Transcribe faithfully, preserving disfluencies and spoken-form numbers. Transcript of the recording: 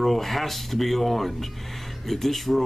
Row has to be orange. If this row